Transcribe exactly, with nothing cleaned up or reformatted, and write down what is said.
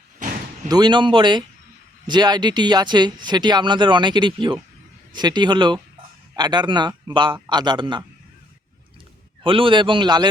দুই নম্বরে যে আইডিটি আছে সেটি আপনাদের অনেকেরই প্রিয়, সেটি হলো অ্যাডারনা বা আদারনা। হলুদ এবং লালের।